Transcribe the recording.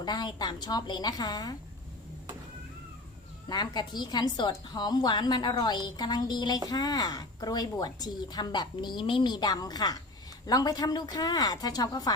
ได้ตามชอบเลยนะคะ น้ำกะทิคั้นสดหอมหวานมันอร่อยกำลังดีเลยค่ะ กล้วยบวชชีทำแบบนี้ไม่มีดำค่ะ ลองไปทำดูค่ะ ถ้าชอบก็ฝาก